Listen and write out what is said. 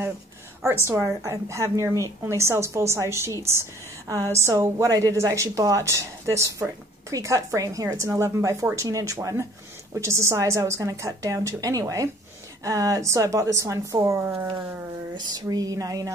Art store I have near me only sells full-size sheets. So what I did is I actually bought this pre-cut frame here. It's an 11 by 14 inch one, which is the size I was going to cut down to anyway. So I bought this one for $3.99.